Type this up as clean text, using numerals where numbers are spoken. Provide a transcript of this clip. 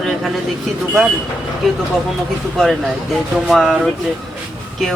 এখানে দেখছি দোকান, কেউ তো কখনো কিছু করে নাই, যে তোমার হচ্ছে কেউ।